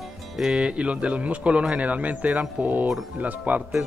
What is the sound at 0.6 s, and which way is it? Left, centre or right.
Speech, right.